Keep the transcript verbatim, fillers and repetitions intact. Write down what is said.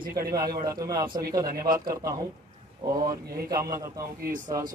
इसी कड़ी में आगे बढ़ाते हुए मैं आप सभी का धन्यवाद करता हूँ और यही कामना करता हूँ कि इस साल।